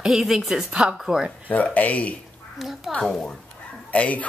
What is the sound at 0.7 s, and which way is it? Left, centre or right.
Speech, right.